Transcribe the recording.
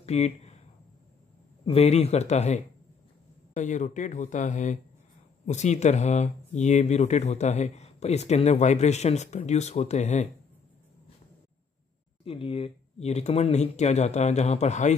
Speed very करता है। ये रोटेट होता है उसी तरह ये भी रोटेट होता है, पर इसके अंदर वाइब्रेशंस प्रोड्यूस होते हैं। इसलिए ये रिकमेंड नहीं किया जाता जहाँ पर हाई।